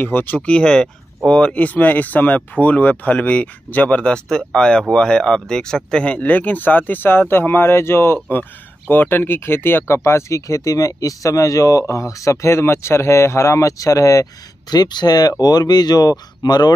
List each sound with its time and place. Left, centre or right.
0.0 s speech: left
14.7 s speech: left